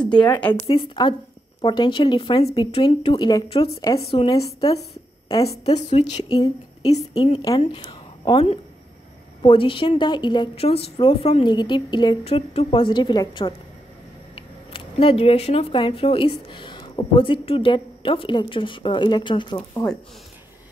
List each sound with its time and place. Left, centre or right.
0.1 s speech: centre